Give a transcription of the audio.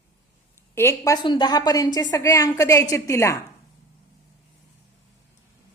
1 पासून 10 पर्यंतचे सगळे अंक द्यायचे तिला.